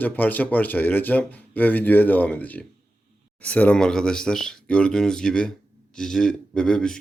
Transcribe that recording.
Parça parça ayıracağım ve videoya devam edeceğim. Selam arkadaşlar. Gördüğünüz gibi cici bebe bisküvi.